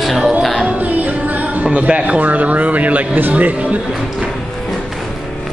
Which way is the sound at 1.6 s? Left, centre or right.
Right.